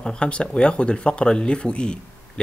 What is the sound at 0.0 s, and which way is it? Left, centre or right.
Speech, centre.